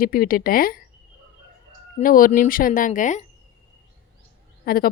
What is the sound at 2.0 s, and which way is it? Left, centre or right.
A woman's voice, left.